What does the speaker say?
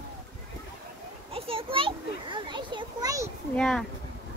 I said wait, Mom. I said wait. Yeah.